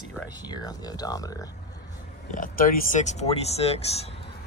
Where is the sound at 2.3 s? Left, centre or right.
Left.